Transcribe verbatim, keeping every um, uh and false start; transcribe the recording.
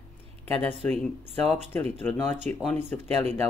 Kada su im saopštili trudnoći, oni su hteli da